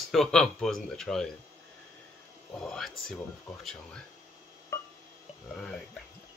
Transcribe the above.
So I'm buzzing to try it. Oh, let's see what we've got, shall we? Alright.